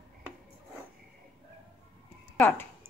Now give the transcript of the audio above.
Start.